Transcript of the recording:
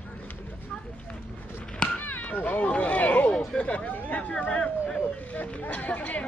Oh.